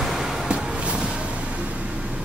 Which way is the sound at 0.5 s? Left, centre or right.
Right.